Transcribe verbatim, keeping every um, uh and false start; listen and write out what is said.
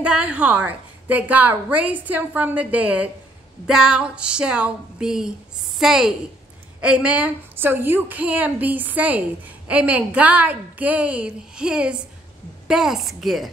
Thy heart that God raised him from the dead, thou shalt be saved. Amen. So you can be saved. Amen. God gave his best gift.